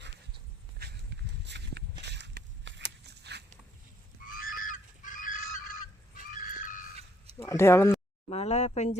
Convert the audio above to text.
அடையாளம். மழை பெஞ்சு.